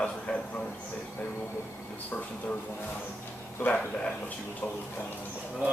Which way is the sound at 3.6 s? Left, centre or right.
Centre.